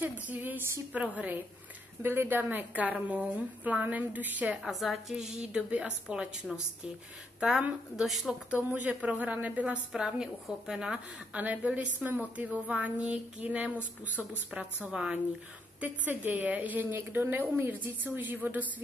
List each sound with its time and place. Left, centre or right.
0.0 s a sound: right
0.9 s a woman's voice: right
4.6 s a woman's voice: centre
8.5 s a woman's voice: right
9.9 s a woman's voice: centre
15.8 s a woman's voice: right